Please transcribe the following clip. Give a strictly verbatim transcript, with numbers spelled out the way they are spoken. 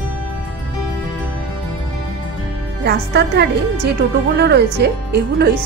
রাস্তার ধারে যে টোটোগুলো রয়েছে এগুলোই।